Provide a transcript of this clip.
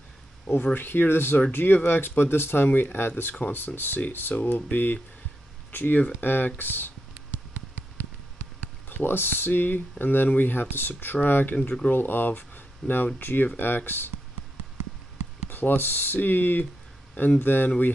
Over here, this is our g of x, but this time we add this constant c. So it will be g of x plus c, and then we have to subtract integral of now g of x plus c, and then we